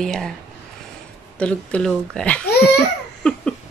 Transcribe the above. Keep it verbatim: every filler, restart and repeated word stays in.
Yeah. Tulog-tulugan.